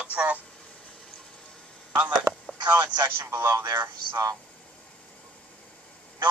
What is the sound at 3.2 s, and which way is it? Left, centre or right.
Speech, right.